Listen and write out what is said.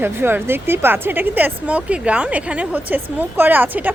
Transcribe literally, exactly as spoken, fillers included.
Viewers, দেখতেই পাচ্ছেন, এটা কিন্তু স্মোকি গাউন। এখানে হচ্ছে স্মোক করা আছে। এটা।